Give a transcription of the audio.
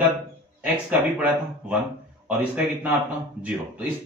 X का भी पढ़ा था 1 और इसका कितना आपका 0। तो इस